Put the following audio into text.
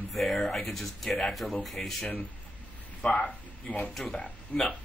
There, I could just get actor location, but you won't do that. No.